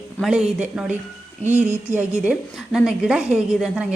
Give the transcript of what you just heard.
ಮಳೆ ಇದೆ ನೋಡಿ, ಈ ರೀತಿಯಾಗಿದೆ. ನನ್ನ ಗಿಡ ಹೇಗಿದೆ ಅಂತ ನನಗೆ.